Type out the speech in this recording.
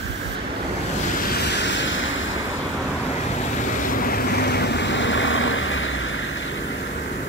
(no speech)